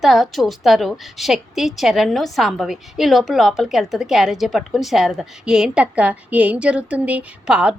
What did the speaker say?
చూస్తారు శక్తి, చరణ్, శాంభవి. ఈ లోపలికి వెళ్తుంది క్యారేజీ పట్టుకుని శారద. ఏంటక్క ఏం జరుగుతుంది?